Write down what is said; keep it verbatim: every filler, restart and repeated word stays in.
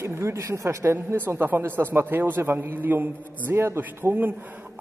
Im jüdischen Verständnis, und davon ist das Matthäusevangelium sehr durchdrungen,